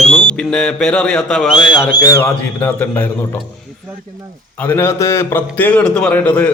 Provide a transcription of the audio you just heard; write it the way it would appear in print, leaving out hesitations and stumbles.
പിന്നെ പേരറിയാത്ത വേറെ ആരൊക്കെ ആ ജീപ്പിനകത്ത് ഉണ്ടായിരുന്നു കേട്ടോ. അതിനകത്ത് പ്രത്യേകം എടുത്ത് പറയേണ്ടത്